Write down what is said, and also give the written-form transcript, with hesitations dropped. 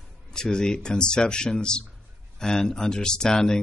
to the conceptions and understanding.